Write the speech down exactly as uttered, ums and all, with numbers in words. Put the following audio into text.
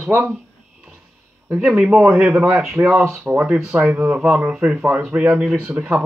One. They give me more here than I actually asked for. I did say the Nirvana and Foo Fighters, but he only listed a couple.